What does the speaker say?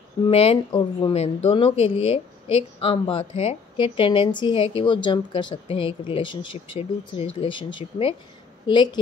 Man और women दोनों के लिए एक आम बात है या टेंडेंसी है कि वो जंप कर सकते हैं एक रिलेशनशिप से दूसरे रिलेशनशिप में, लेकिन।